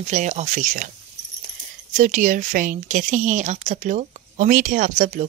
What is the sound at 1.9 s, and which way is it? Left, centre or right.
Speech, right.